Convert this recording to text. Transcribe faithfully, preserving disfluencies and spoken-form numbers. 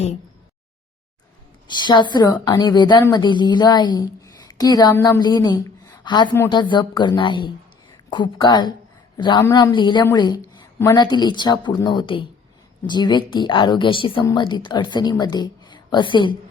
शास्त्र आणि वेदांमध्ये लिहिलं आहे की रामनाम लिहिणे हाच मोठा जप करणं आहे. खूप काळ रामनाम लिहिल्यामुळे मनातील इच्छा पूर्ण होते. जी व्यक्ती आरोग्याशी संबंधित अडचणीमध्ये असेल.